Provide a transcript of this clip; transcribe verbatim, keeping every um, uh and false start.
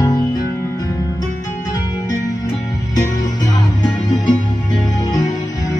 (no speech)